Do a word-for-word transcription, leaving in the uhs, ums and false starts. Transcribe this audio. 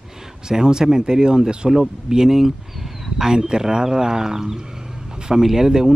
O sea, es un cementerio donde solo vienen a enterrar a familiares de uno.